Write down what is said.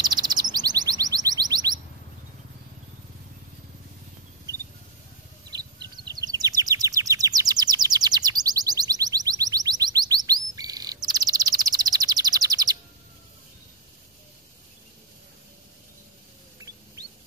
(no speech)